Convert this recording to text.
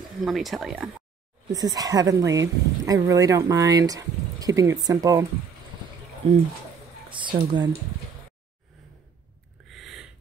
Let me tell you. This is heavenly. I really don't mind keeping it simple. So good.